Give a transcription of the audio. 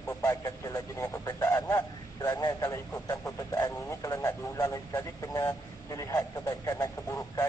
Bebankan sekali lagi dengan peperiksaan lah. Kerana kalau ikutkan peperiksaan ini, kalau nak diulang lagi sekali, kena dilihat kebaikan dan keburukan.